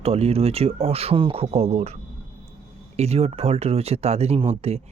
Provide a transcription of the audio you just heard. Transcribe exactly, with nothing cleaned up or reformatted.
তলিয়ে রয়েছে অসংখ্য কবর। এলিয়ট ভল্ট রয়েছে তাদেরই মধ্যে।